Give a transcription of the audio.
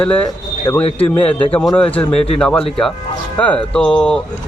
ছেলে এবং একটি মেয়ে, দেখে মনে হয়েছে মেয়েটি নাবালিকা। হ্যাঁ, তো।